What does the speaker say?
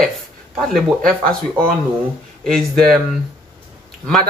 F. Part label F, as we all know, is the mother.